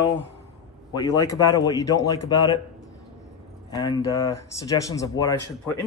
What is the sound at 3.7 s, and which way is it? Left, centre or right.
Speech, centre.